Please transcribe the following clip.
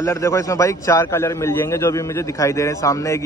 Colour देखो इसमें भाई 4 कलर मिल जाएंगे जो भी मुझे दिखाई दे रहे हैं सामने। एक।